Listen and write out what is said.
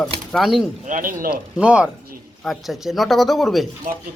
Running? Running নর। নর। জি। আচ্ছা, নটা কত পড়বে? মাত্র।